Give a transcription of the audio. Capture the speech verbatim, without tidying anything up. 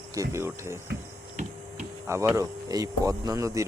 কেঁপে ওঠে। আবারও এই পদ্মা নদীর।